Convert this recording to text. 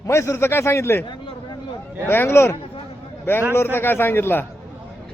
म्हैसूरचं काय सांगितले? बँगलोर. बँगलोरचं काय सांगितलं?